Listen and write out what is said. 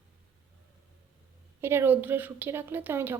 এটা রোদ্দুরে শুকিয়ে রাখলে তো আমি।